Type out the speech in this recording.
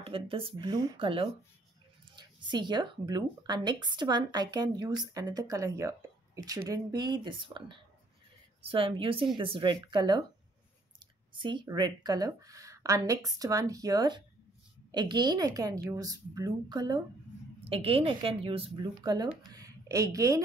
With this blue color. See here, blue. And next one I can use another color here. It shouldn't be this one. So I'm using this red color. See, red color. And next one here, again I can use blue color. Again I can use blue color. Again.